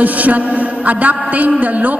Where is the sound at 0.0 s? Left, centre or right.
Right.